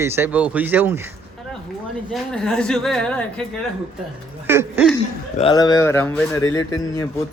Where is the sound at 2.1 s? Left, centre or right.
Centre.